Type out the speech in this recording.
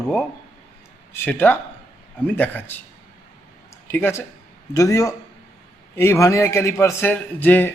সেটা আমি দেখাচ্ছি, ঠিক আছে। যদিও এই ভার্নিয়ার ক্যালিপার্সের যে